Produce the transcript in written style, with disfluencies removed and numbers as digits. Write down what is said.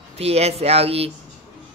PSLE.